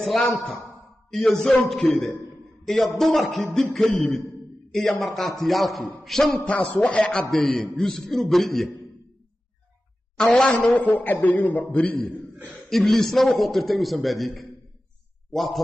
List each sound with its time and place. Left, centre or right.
0.0 s a man's voice: centre
6.4 s speech: centre
7.2 s a man's voice: centre
10.1 s a man's voice: centre
12.6 s a man's voice: centre